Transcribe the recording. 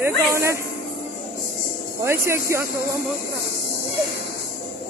Egọ nẹ, ọ i se gie ọtọ wọ mọ tra.